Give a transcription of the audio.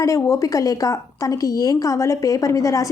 ఓపిక లేక తనకి ఏం కావాలో పేపర్ మీద రాసి.